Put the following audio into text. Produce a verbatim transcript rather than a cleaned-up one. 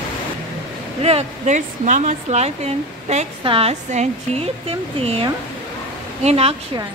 Look, there's Mama's Life in Texas and G Team Team in action.